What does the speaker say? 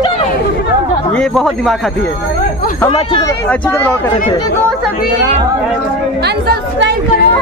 ये बहुत दिमाग खाती है। हम अच्छे से ब्लॉग कर रहे थे। सभी अनसब्सक्राइब करो।